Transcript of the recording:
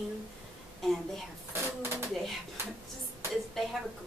And they have food, they have a